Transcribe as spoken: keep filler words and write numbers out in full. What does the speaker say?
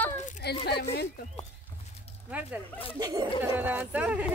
El fragmento. Muérdelo. Se lo levantó.